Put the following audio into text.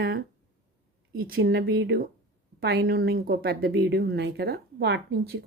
ఈ చిన్న బీడు పైన ఉన్న ఇంకో పెద్ద బీడు ఉన్నాయి కదా, వాటి నుంచి.